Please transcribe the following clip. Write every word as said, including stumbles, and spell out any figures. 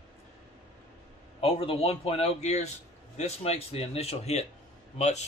Over the one point oh gears, this makes the initial hit much